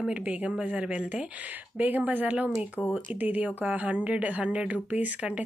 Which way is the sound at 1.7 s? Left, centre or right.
Right.